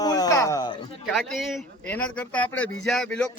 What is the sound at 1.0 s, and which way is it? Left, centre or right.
Speech, centre.